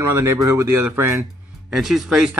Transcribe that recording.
Around the neighborhood with the other friend, and she's FaceTiming.